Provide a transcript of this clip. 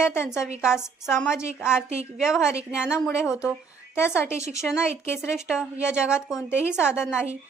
विद्यार्थ्यांचा विकास सामाजिक, आर्थिक, व्यावहारिक ज्ञानामुळे होतो. त्यासाठी शिक्षणाइतके श्रेष्ठ या जगात कोणतेही साधन नाही.